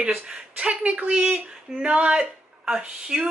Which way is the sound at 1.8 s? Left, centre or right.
Right.